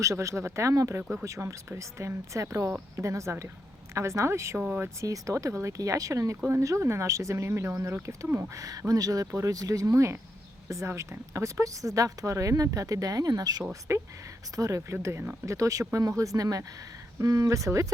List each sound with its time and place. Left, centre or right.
0.0 s speech: right
5.0 s speech: right
9.9 s speech: right
13.9 s speech: right